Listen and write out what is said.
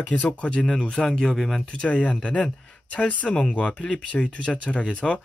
계속 커지는 우수한 기업에만 투자해야 한다는 찰스 멍거와 필립 피셔의 투자 철학에서